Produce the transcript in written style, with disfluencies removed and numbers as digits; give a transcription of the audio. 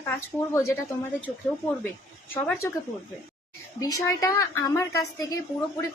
কাজ করব যেটা তোমাদের চোখেও পড়বে, সবার চোখে পড়বে। বিষয়টা আমার কাছ থেকে পুরোপুরি।